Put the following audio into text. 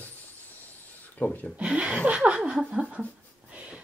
Das glaube ich dir.